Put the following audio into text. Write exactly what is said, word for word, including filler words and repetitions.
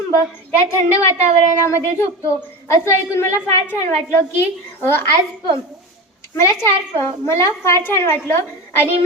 त्या थंड वातावरणामध्ये झोपतो. असं ऐकून मला फार छान वाटलं की अ, आज प- मला चार मला फार छान वाटलं आणि.